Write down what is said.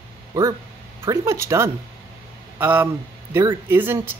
We're pretty much done. There isn't